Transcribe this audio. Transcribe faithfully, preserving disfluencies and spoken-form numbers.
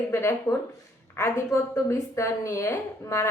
দেখবেন এখন আধিপত্য বিস্তার নিয়ে মারা।